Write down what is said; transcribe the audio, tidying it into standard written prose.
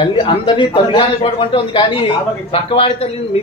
అందరినీ తల్లిగానే చూడమంటుంది కానీ పక్కవాడి తల్లిని.